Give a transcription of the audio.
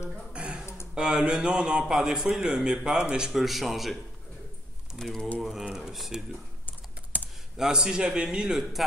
Le nom, non, par défaut, il ne le met pas, mais je peux le changer. Démo EC2. Alors, si j'avais mis le